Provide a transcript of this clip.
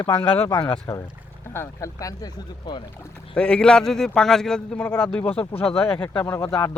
পাঙ্গাস আর পাঙ্গাস খাবে। হ্যাঁ, খালি টানতে সুযোগ পাওয়া না। তো এগুলা আর যদি পাঙ্গাসগুলা যদি মনে করো আর 2 বছর পোষা যায়, এক একটা মনে করো 8।